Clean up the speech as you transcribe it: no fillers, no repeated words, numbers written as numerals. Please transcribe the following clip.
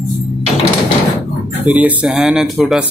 फिर ये सहन है छोटा।